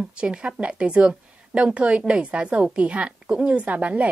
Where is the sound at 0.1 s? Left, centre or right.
Centre.